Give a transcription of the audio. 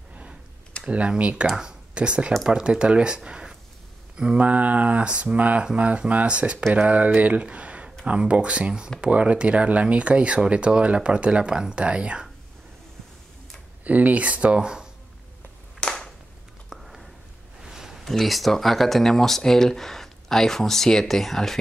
La mica, que esta es la parte tal vez más esperada del unboxing. Puedo retirar la mica y sobre todo la parte de la pantalla. Listo. Listo. Acá tenemos el iPhone 7 al fin.